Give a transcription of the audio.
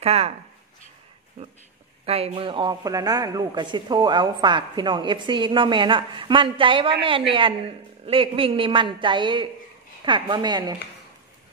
ค่ะ ใกล้มื้อออกพุ้นละเนาะ ลูกก็สิโทรเอาฝากพี่น้องเอฟซีอีกเนาะแม่เนาะ มั่นใจบ่แม่นี่ อันเลขวิ่งนี่มั่นใจคักบ่แม่นี่